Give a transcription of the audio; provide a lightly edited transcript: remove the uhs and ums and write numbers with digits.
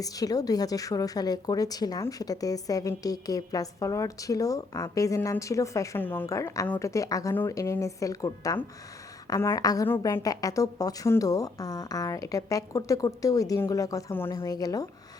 ছিল 2016 সালে করেছিলাম, সেটাতে 70K+ follower ছিল। পেজের নাম ছিল ফ্যাশন মঙ্গার। আমি ওটাতে আঘানুর এনে এনে সেল করতাম। আমার আঘানুর ব্র্যান্ডটা এত পছন্দ, আর এটা প্যাক করতে করতে ওই দিনগুলোর কথা মনে হয়ে গেল।